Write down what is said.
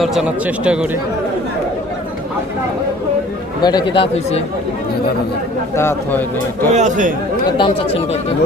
জানার চেষ্টা করি। এটা কি দাঁত হয়েছে? দাঁত হয়নি। এটার দাম চাচ্ছেন কত?